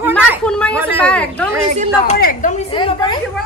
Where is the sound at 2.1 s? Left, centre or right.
Left.